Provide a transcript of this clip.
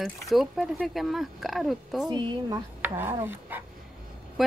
El súper sí que es más caro todo. Sí, más caro.